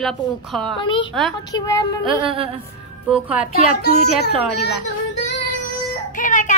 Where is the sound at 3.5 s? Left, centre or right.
Left.